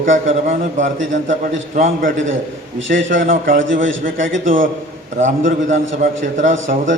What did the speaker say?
ಗೋಕಾಕ್ ಅರಭಾವಿ ಭಾರತೀಯ Janata party strong belt ಇದೆ. ವಿಶೇಷವಾಗಿ ನಾವು ಕಾಳಜಿ ವಹಿಸಬೇಕಾಗಿದ್ದು ರಾಮದುರ್ಗ ವಿಧಾನಸಭಾ ಕ್ಷೇತ್ರ, ಸವದತ್ತಿ.